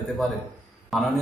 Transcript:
যেতে পারে। মাননীয়।